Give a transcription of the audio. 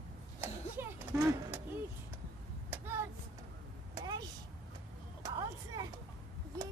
2, 3, 4, 5, 6, 7.